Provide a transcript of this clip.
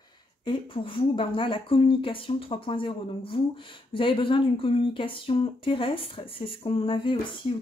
Et pour vous, on a la communication 3.0. Donc vous, vous avez besoin d'une communication terrestre. C'est ce qu'on avait aussi au